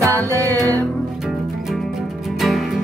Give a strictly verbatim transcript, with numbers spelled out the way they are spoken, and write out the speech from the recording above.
Salem.